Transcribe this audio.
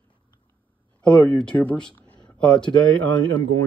Hello, YouTubers. Today I am going